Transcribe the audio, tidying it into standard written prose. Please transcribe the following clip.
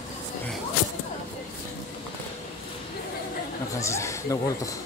こんな感じで登ると。